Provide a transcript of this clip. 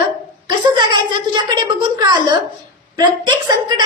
कसं जगायचं तुझ्याकडे बघून कळालं. प्रत्येक संकटात.